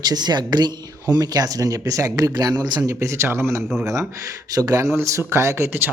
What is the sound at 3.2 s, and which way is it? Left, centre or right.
Speech, right.